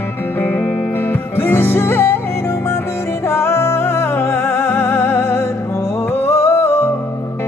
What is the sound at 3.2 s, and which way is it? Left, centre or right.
Music, left.